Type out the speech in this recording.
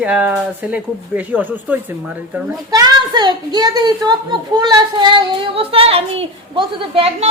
ছেলে খুব বেশি অসুস্থ হয়েছে মারের কারণে। কাঁদছে, গিয়ে দেখি চোখ মুখ ফুল আসে। এই অবস্থায় আমি বলছি যে ব্যাগ।